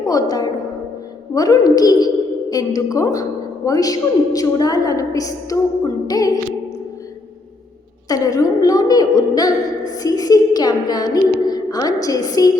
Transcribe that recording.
పోతాడు. వరుణ్కి ఎందుకో వైషూని చూడాలనిపిస్తూ ఉంటే తన రూమ్లోనే ఉన్న సీసీ కెమెరాని ఆన్ చేసి.